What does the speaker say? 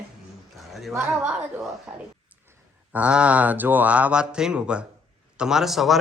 તારા જેવા. મારા વાળ જોવા ખાલી. હા, જો આ વાત થઈ ને બાબા, તમારે સવારે.